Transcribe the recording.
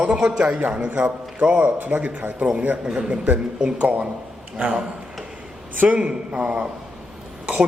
เราต้องเข้าใจอย่างนะครับ ก็ธุรกิจขายตรงเนี่ยมันเป็นองค์กรนะครับ ซึ่ง คน